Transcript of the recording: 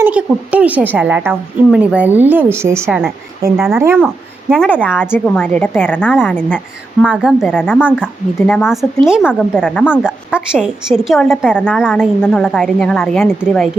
എനിക്ക് കുട്ടി വിശേഷമല്ല കേട്ടോ, ഇമ്മിണി വലിയ വിശേഷമാണ്. എന്താണെന്നറിയാമോ? ഞങ്ങളുടെ രാജകുമാരിയുടെ പിറന്നാളാണിന്ന്. മകം പിറന്ന മങ്ക, മിഥുനമാസത്തിലെ മകം പിറന്ന മങ്ക. പക്ഷേ ശരിക്കും അവളുടെ പിറന്നാളാണ് ഇന്നെന്നുള്ള കാര്യം ഞങ്ങൾ അറിയാൻ ഇത്തിരി വൈകി.